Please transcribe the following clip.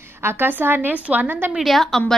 Akash Sahane, Swanand media, Amber.